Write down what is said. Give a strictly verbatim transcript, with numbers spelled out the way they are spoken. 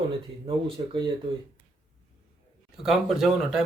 નથી, નવું છે કહીએ તોય. તો કામ પર જવાનો ટાઈમ.